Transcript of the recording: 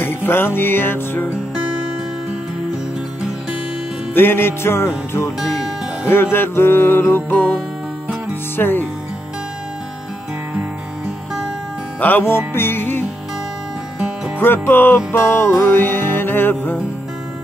He found the answer. And then he turned toward me. I heard that little boy say, I won't be a crippled boy in heaven.